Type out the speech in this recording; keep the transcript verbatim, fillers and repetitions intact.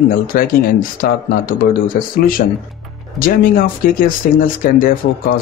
Tracking and start not to produce a solution. Jamming of K K S signals can therefore cause